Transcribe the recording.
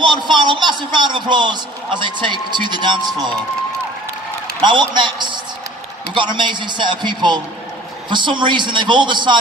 One final massive round of applause as they take to the dance floor. Now up next, we've got an amazing set of people. For some reason, they've all decided.